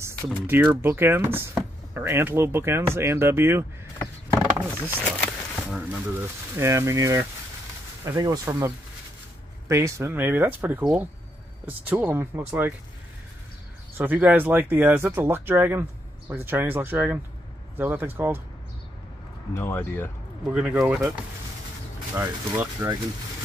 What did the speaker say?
Some deer bookends, or antelope bookends, A&W. What is this stuff? I don't remember this. Yeah, me neither. I think it was from the basement, maybe. That's pretty cool. There's two of them, looks like. So if you guys like the, is that the Luck Dragon? Like the Chinese Luck Dragon? Is that what that thing's called? No idea. We're going to go with it. All right, it's the Luck Dragon.